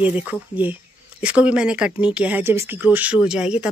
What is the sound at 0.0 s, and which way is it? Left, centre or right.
Speech, centre.